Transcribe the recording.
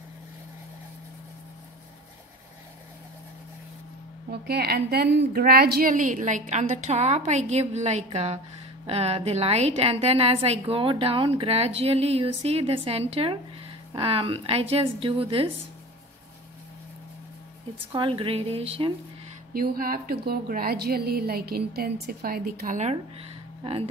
Okay, and then gradually, like on the top I give like the light, and then as I go down gradually, you see the center, I just do this. It's called gradation. You have to go gradually, like intensify the color, and